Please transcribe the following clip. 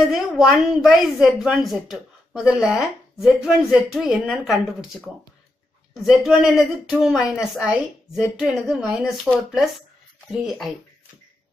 1 by z1 z2. முதல்ல z1 z2 என்னன்னு கண்டுபிடிச்சிக்கோ. Z1 என்னது? 2 minus i. Z2 என்னது? -4 plus 3i.